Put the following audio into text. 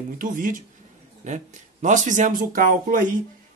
Muito vídeo, né? Nós fizemos o cálculo aí.